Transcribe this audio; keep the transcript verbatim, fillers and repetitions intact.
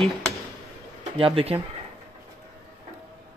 ये आप देखें।